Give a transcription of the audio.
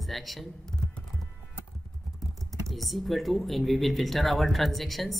Transaction is equal to, and we will filter our transactions.